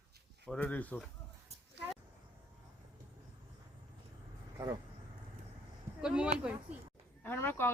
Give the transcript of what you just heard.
পরে রিসোর্ট। কই মোবাইল কই? এখন আমরা।